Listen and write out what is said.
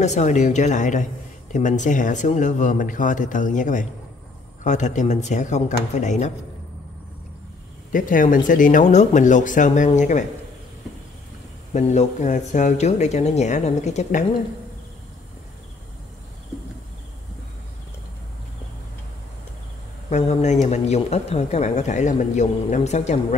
Nó sôi đều trở lại rồi thì mình sẽ hạ xuống lửa vừa, mình kho từ từ nha các bạn. Kho thịt thì mình sẽ không cần phải đậy nắp. Tiếp theo mình sẽ đi nấu nước, mình luộc sơ măng nha các bạn. Mình luộc sơ trước để cho nó nhả ra mấy cái chất đắng đó. Măng hôm nay nhà mình dùng ít thôi, các bạn có thể là mình dùng 500-600 g.